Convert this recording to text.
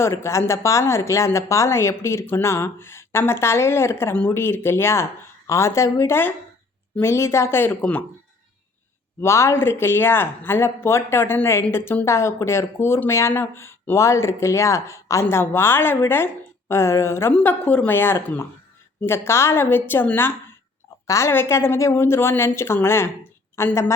இருக்குது. அந்த பாலம் இருக்குல்ல, அந்த பாலம் எப்படி இருக்குன்னா, நம்ம தலையில் இருக்கிற முடி இருக்கு இல்லையா, அதை விட மெலிதாக இருக்குமா. வாள் இருக்கு இல்லையா, நல்லா போட்ட உடனே ரெண்டு துண்டாகக்கூடிய ஒரு கூர்மையான வாள் இருக்கு இல்லையா, அந்த வாளை விட ரொம்ப கூர்மையாக இருக்குமா. இங்கே காலை வச்சோம்னா, காலை வைக்காத மாதிரியே விழுந்துருவோம்னு நினச்சிக்கோங்களேன். அந்த.